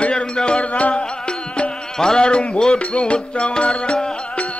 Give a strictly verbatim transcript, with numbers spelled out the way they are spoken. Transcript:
உயர்ந்தவர் தான், பலரும் போற்றும் உத்தமர்.